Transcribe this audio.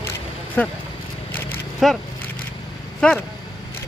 Sir, sir, sir.